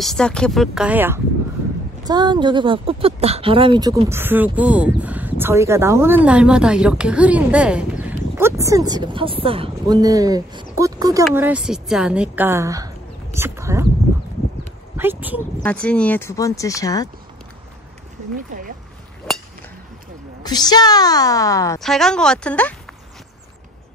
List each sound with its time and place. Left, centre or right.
0.0 s a woman's voice: centre
15.0 s speech: centre
15.6 s speech: centre
18.3 s speech: right
19.3 s a sound: centre
20.4 s speech: centre
21.8 s speech: centre